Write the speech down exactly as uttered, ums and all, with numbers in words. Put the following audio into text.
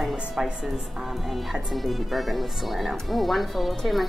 With spices um, and Hudson Baby Bourbon with Salerno. Oh, wonderful. Well, two of my